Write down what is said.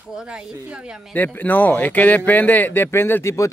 Ahí sí, obviamente. No, es que depende del tipo de